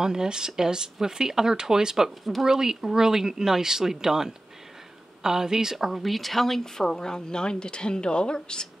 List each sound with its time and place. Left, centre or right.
0.0 s speech: centre; by 8.6 s left